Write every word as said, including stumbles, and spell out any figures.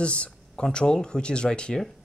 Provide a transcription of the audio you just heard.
This is control, which is right here.